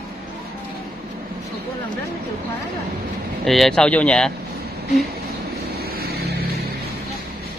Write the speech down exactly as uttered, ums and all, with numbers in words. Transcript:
Cô làm rớt cái chìa khóa rồi. Thì vậy sao vô nhà?